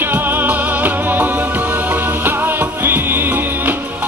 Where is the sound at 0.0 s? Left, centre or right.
Right.